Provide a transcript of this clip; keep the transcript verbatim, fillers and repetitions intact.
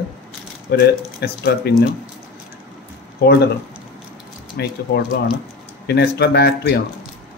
ഒരു എക്സ്ട്രാ പിന്നും ഹോൾഡറും മൈക്ക് ഹോൾഡറുമാണ്. പിന്നെ എക്സ്ട്രാ ബാറ്ററിയാണ്.